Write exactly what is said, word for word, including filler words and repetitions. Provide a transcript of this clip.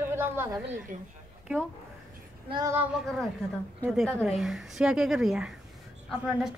भी लंबा था बिल्कुल। क्यों? मेरा लंबा कर रखा था। ये देखो सिया क्या कर रही है? अपना।